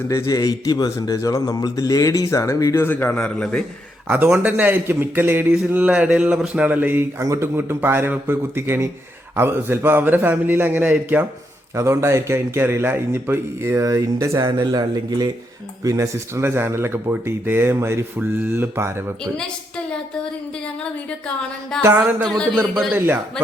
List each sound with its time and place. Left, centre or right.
0.1 s speech: left
2.8 s a man's voice: left
4.1 s a man's voice: centre
7.2 s a man's voice: right
11.7 s speech: right
14.3 s a man's voice: right
15.8 s speech: right
19.2 s a man's voice: centre
21.7 s a man's voice: centre
23.0 s a man's voice: right